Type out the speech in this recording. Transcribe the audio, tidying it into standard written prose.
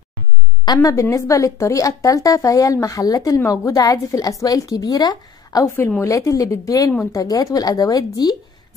اما بالنسبة للطريقة الثالثة فهي المحلات الموجودة عادي في الأسواق الكبيرة أو في المولات اللي بتبيع المنتجات والأدوات دي.